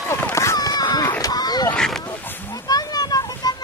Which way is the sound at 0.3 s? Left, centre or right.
Left.